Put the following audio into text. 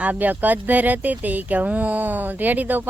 આ બે કદભર હતી તે કે હું રેડી દઉં.